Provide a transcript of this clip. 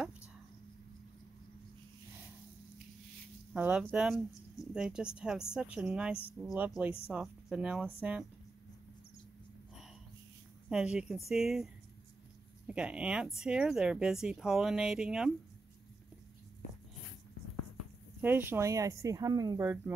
I love them. They just have such a nice, lovely, soft vanilla scent. As you can see, I got ants here. They're busy pollinating them. Occasionally, I see hummingbird.